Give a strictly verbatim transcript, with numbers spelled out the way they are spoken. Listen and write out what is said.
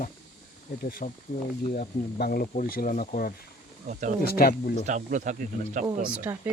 এটা সব ওই যে আপনি বাংলো পরিচালনা করার স্টাফগুলো। স্টাফগুলো থাকে এখানে, স্টাফ ও স্টাফের।